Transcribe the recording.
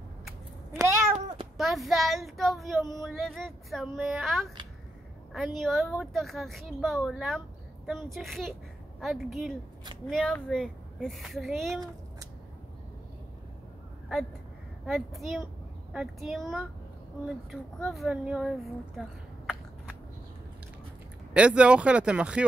מזל טוב, יום הולדת שמח. אני אוהב אותך הכי בעולם. תמשיכי עד גיל 120. את אימא מתוקה ואני אוהב אותך. איזה אוכל אתם הכי